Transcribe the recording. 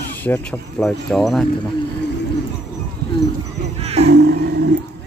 Sẽ chấp lại chó này tụi nó.